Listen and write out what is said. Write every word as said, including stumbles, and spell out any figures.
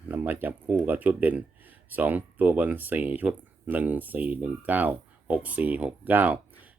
นำมาจับคู่กับชุดเด่น สอง ตัวบน สี่ ชุด หนึ่ง สี่ หนึ่ง เก้า หก สี่ หก เก้า